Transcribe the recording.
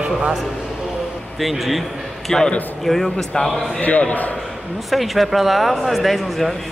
Churrasco. Entendi. Que horas? Eu e o Gustavo. Que horas? Não sei, a gente vai pra lá umas 10, 11 horas.